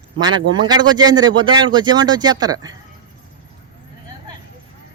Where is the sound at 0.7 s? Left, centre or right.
Centre.